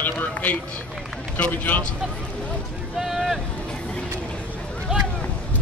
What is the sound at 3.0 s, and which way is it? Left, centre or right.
Boat, centre.